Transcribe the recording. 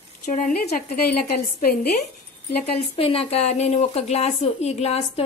చూడండి, చక్కగా ఇలా కలిసిపోయింది. ఇలా కలిసిపోయినాక నేను ఒక గ్లాసు, ఈ గ్లాస్.